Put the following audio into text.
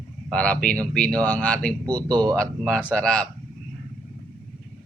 Para pinong-pino ang ating puto at masarap.